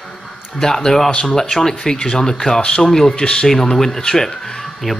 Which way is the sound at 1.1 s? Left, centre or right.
Left.